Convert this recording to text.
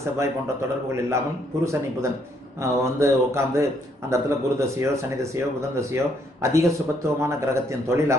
செவ்வாய் போன்ற தொடர்புகள் இல்லாமல் குரு சனி புதன் வந்து உட்கார்ந்து அந்த இடத்துல குரு தசையோ சனி தசையோ புதன் தசையோ அதிக சுபத்துவமான கிரகத்தின் தொழில்.